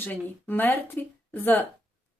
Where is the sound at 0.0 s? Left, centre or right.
Left.